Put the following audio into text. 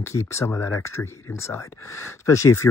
Keep some of that extra heat inside, especially if you're